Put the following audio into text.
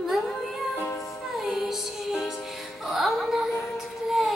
Faces.